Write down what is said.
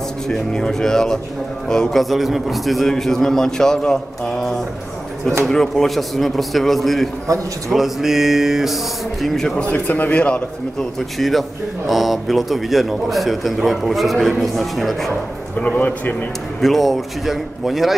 Příjemnýho, že, ale ukázali jsme prostě, že jsme manšaft a do toho druhého poločasu jsme prostě vlezli s tím, že prostě chceme vyhrát a chceme to otočit a bylo to vidět, no, prostě ten druhý poločas byl jednoznačně lepší. Brno bylo nepříjemný? Bylo určitě, oni hrají.